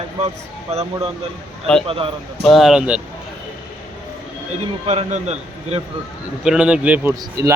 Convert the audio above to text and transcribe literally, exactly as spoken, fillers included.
Box పదమూడు వందలు, అది పదహారు వందలు. పదహారు వందలు. ఇది ముప్పై రెండు వందలు గ్రేప్ ఫ్రూట్. ముప్పై రెండు వందలు గ్రేప్ ఫ్రూట్స్.